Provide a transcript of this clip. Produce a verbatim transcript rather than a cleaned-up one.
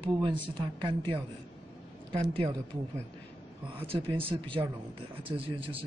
部分是它干掉的，干掉的部分，啊，这边是比较浓的，啊，这边就是。